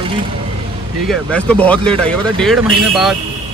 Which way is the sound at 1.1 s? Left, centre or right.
Centre.